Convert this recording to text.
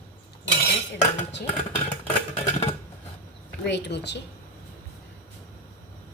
Friends, ಇದು ಮುಚ್ಚಿ, weight ಮುಚ್ಚಿ.